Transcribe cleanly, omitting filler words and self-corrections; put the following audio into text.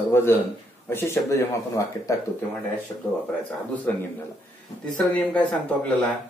सर्वजण असे शब्द जेव्हा आपण वाक्यात टाकतो तेव्हा डॅश शब्द वापरायचा. हा दुसरा नियम झाला. तिसरा नियम काय सांगतो आपल्याला?